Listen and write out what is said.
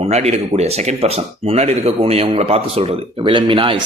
முன்னாடி இருக்கக்கூடிய second person, முன்னாடி இருக்கக்கூடியவங்களை பார்த்து சொல்றது. விளம்பினாய்.